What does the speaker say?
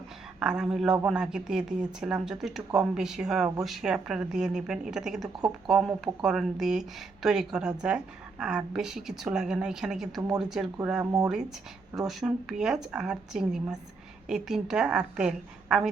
আর আমি লবণ আগে দিয়ে দিয়েছিলাম, যদি একটু কম বেশি হয় অবশ্যই আপনারা দিয়ে নেবেন। এটাতে কিন্তু খুব কম উপকরণ দিয়ে তৈরি করা যায়, আর বেশি কিছু লাগে না। এখানে কিন্তু মরিচের গুঁড়া, মরিচ, রসুন, পেঁয়াজ আর চিংড়ি মাছ, এই তিনটা আর তেল। আমি।